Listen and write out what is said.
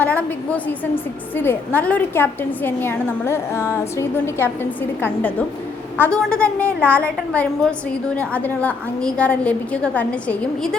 Malayalam big boss season 6 നല്ലൊരു captaincy തന്നെയാണ് നമ്മൾ ശ്രീതുവിന്റെ ക്യാപ്റ്റൻസിയിൽ കണ്ടതും. അതുകൊണ്ട് തന്നെ ലാലേട്ടൻ വരുമ്പോൾ ശ്രീതുവിന് അതിനുള്ള അംഗീകാരം ലഭിക്കുക തന്നെ ചെയ്യും. ഇത്.